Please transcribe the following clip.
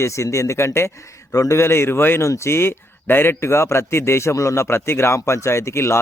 చేసింది. ఎందుకంటే 2020 నుంచి డైరెక్ట్గా ప్రతి దేశంలో ఉన్న ప్రతి గ్రామ పంచాయతీకి.